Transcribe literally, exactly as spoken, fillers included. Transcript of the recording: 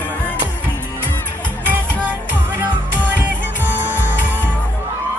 এখন মৰমৰে।